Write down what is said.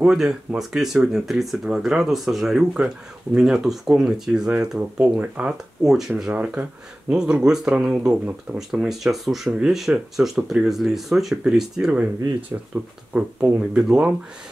Погоде. В Москве сегодня 32 градуса, жарюка. У меня тут в комнате из-за этого полный ад, очень жарко. Но с другой стороны удобно, потому что мы сейчас сушим вещи, все, что привезли из Сочи, перестирываем. Видите, тут такой полный бедлам.